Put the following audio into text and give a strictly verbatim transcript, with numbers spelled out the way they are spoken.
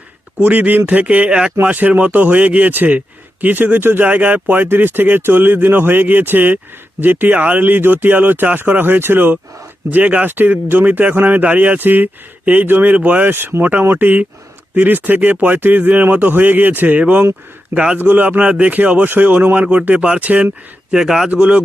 কুড়ি দিন থেকে এক মাসের মতো হয়ে গিয়েছে। কিছু কিছু জায়গায় পঁয়ত্রিশ থেকে চল্লিশ দিনও হয়ে গিয়েছে, যেটি আর্লি জ্যোতি আলু চাষ করা হয়েছিল। যে গাছটির জমিতে এখন আমি দাঁড়িয়ে আছি, এই জমির বয়স মোটামুটি তিরিশ থেকে পঁয়ত্রিশ দিনের মতো হয়ে গিয়েছে এবং গাছগুলো আপনারা দেখে অবশ্যই অনুমান করতে পারছেন যে গাছগুলো।